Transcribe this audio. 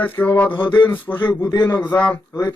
КВт годин спожив будинок за липень.